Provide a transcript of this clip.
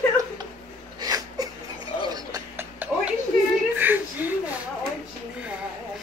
Oh, in fairness to Gina, oh Gina.